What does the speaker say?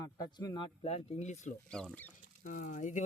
Touch me not plant English లో. అవును. ఇది.